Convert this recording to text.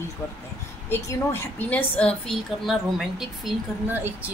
करते हैं। एक happiness feel करना, रोमांटिक फील करना एक चीज़।